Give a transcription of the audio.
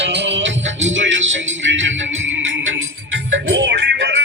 உதய சூரியன் ஓடி வர.